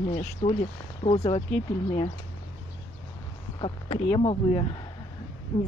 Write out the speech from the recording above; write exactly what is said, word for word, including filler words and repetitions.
Что ли, розово-пепельные, как кремовые. Не